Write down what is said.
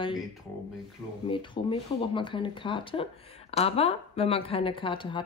Metro, Metro. Metro, Metro braucht man keine Karte. Aber wenn man keine Karte hat,